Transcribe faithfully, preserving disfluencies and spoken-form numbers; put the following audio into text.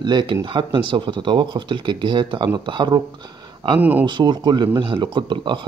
لكن حتما سوف تتوقف تلك الجهات عن التحرك عن وصول كل منها للقطب الآخر.